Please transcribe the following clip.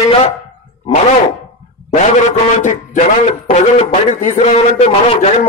మనం పేదరికం నుంచి జనాల్ని, ప్రజల్ని బయటకు తీసుకురావాలంటే మనం జగన్.